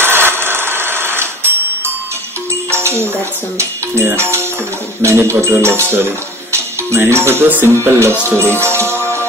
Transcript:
Oh, that song. Yeah. 1944 love story. 1944 simple love story.